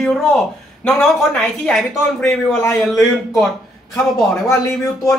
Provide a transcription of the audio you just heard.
โร่น้องๆคนไหนที่อยากให้พี่ต้นรีวิวอะไรอย่าลืมกดเข้ามาบอกเลยว่ารีวิวตัว